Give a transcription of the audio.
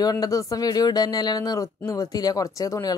2 ദിവസം വീഡിയോ ഇടാൻ തന്നെ നിവൃത്തിയില്ല. കുറച്ച് തുണികൾ.